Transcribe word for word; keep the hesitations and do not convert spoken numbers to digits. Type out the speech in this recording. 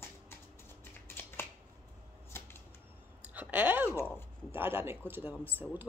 Evo, da, da, neko će da vam se udva.